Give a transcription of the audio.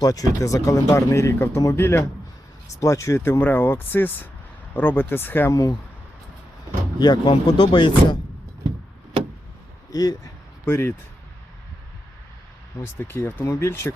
Сплачуєте за календарний рік автомобіля, сплачуєте в МРЕО акциз, робите схему, як вам подобається. І вперед. Ось такий автомобільчик.